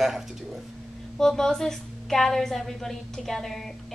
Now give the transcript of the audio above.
That have to do with? Well, Moses gathers everybody together.